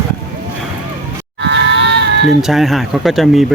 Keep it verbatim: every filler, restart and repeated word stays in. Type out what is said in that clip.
ริมชายหาดเขาก็จะมี